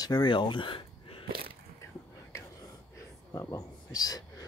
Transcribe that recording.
It's very old. Well, it's